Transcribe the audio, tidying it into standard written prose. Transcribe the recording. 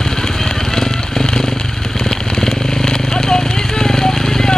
あと26秒。